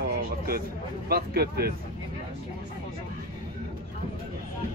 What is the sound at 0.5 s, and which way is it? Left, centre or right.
Speech, right.